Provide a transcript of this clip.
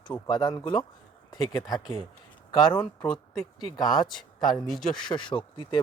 উপাদানগুলো থেকে থাকে। কারণ প্রত্যেকটি গাছ তার নিজস্ব শক্তিতে।